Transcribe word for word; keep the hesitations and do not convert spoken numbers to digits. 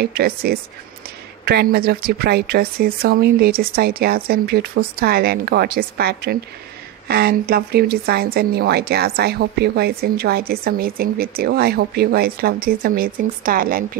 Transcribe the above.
Dresses, grandmother of the bride dresses, so many latest ideas and beautiful style and gorgeous pattern and lovely designs and new ideas. I hope you guys enjoy this amazing video. I hope you guys love this amazing style and